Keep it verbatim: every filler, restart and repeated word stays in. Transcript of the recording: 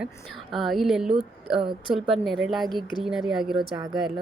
ಇಲ್ಲೆಲ್ಲೂ ಸ್ವಲ್ಪ ನೆರಳಾಗಿ ಗ್ರೀನರಿ ಆಗಿರೋ ಜಾಗ ಎಲ್ಲ.